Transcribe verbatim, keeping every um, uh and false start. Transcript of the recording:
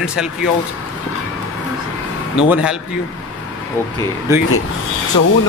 Help you out? No one helped you? Okay. Do you? So who